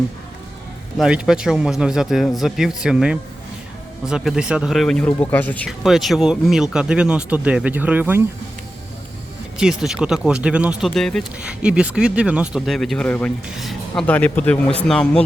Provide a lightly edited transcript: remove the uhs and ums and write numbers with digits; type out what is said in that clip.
Навіть печиво можна взяти за пів ціни, за 50 гривень, грубо кажучи. Печиво Мілка 99 гривень. Тістечко також 99 і бісквіт 99 гривень. А далі подивимось на